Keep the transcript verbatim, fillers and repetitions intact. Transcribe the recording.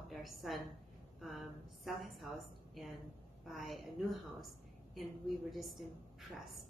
Our son um, sell his house and buy a new house, and we were just impressed.